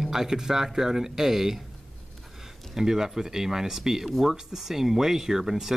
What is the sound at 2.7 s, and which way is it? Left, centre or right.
Speech, centre.